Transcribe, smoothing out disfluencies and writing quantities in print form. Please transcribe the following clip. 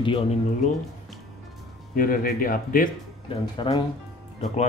Di onin dulu. Ini udah ready update dan sekarang udah keluar.